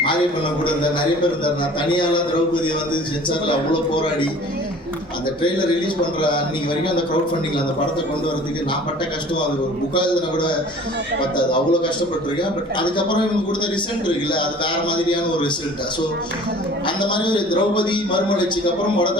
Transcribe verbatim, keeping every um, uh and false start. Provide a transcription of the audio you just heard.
மாரியப்பண்ண கூட இருந்தார், நிறைய பேர் இருந்தார். நான் தனியாலாம் திரௌபதியை வந்து சென்சாரில் அவ்வளோ போராடி, அந்த ட்ரெய்லர் ரிலீஸ் பண்ணுற அன்னைக்கு வரைக்கும் அந்த க்ரௌட் ஃபண்டிங்கில் அந்த படத்தை கொண்டு வரதுக்கு நான் பட்ட கஷ்டம் அது ஒரு புக்காக எழுதுனா கூட பத்தாது. அவ்வளோ கஷ்டப்பட்டிருக்கேன். பட் அதுக்கப்புறம் இவங்க கொடுத்த ரிசல்ட் இருக்குல்ல, அது வேறு மாதிரியான ஒரு ரிசல்ட்டாக. ஸோ அந்த மாதிரி ஒரு திரௌபதி மறுமலர்ச்சிக்கு அப்புறம் படத்தை.